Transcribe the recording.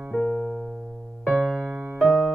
(no speech)